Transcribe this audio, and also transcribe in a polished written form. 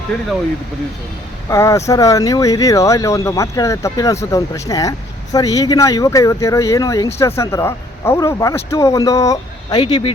ಹೇಳಿ ನಾವು ಇದು ಬಂದಿದ್ದೀವಿ ಸರ್. ಸರ್, ನೀವು ಹಿರಿಯರು, ಇಲ್ಲಿ ಒಂದು ಮಾತು ಕೇಳಿದ್ರೆ ತಪ್ಪಿಲ್ಲ ಅನ್ಸುತ್ತೆ ಒಂದು ಪ್ರಶ್ನೆ. ಸರ್, ಈಗಿನ ಯುವಕ ಯುವತಿಯರು ಏನು ಯಂಗ್ಸ್ಟರ್ಸ್ ಅಂತಾರೋ, ಅವರು ಭಾಳಷ್ಟು ಒಂದು IT.